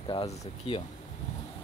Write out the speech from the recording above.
Casas aqui, ó.